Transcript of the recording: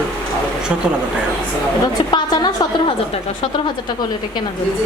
17,000 টাকা। এটা হচ্ছে 5 আনা 17,000 টাকা। 17,000 টাকা হলে এটা কেনা যাবে।